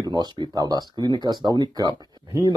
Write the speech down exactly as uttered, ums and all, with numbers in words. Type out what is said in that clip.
No Hospital das Clínicas da Unicamp. Rina.